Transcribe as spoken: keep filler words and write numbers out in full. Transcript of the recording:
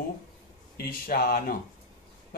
ઈશાન.